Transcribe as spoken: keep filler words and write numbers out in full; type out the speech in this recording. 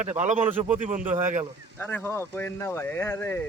ভালো মানুষের প্রতিবন্ধী হয়ে গেল। আরে হ, কইেন না ভাই, আরে।